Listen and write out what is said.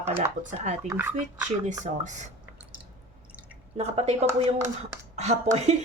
Palapot sa ating sweet chili sauce. Nakapatay pa po yung hapoy.